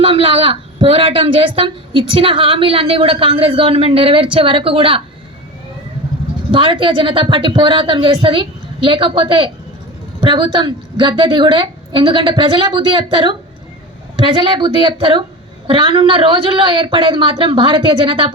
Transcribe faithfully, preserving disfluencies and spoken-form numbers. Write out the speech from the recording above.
లాగా పోరాటం చేస్తాం. ఇచ్చిన హామీలన్నీ కూడా కాంగ్రెస్ గవర్నమెంట్ నెరవేర్చే వరకు కూడా భారతీయ జనతా పార్టీ పోరాటం చేస్తుంది. లేకపోతే ప్రభుత్వం గద్దె దిగుడే. ఎందుకంటే ప్రజలే బుద్ధి చెప్తారు, ప్రజలే బుద్ధి చెప్తారు. రానున్న రోజుల్లో ఏర్పడేది మాత్రం భారతీయ జనతా.